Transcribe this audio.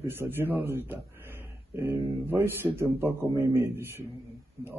Questa generosità. Voi siete un po' come i medici.